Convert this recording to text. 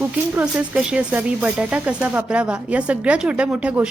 Cooking process कशी असावी, बटाटा कसा वापरावा, या सगळ्या छोट्या मोठ्या गोष्टी.